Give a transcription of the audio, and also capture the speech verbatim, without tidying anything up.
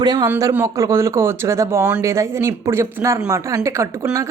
ఇప్పుడేమో అందరూ మొక్కలు వదులుకోవచ్చు కదా, బాగుండేదా ఇదని ఇప్పుడు చెప్తున్నారనమాట. అంటే కట్టుకున్నాక.